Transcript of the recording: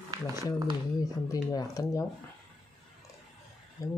Là sẽ ghi thông tin và đặt đánh dấu. Giống.